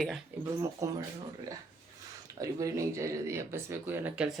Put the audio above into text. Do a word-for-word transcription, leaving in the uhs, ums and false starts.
ಈಗ ಇಬ್ಬರು ಮಕ್ಕೊಂಬಿಡ್ರಿ ನೋಡ್ರಿ. ಈಗ ಅವ್ರಿಬ್ಬರಿಗೆ ಜಲ್ದಿ ಎಬ್ಬಿಸ್ಬೇಕು, ಎಲ್ಲ ಕೆಲಸ.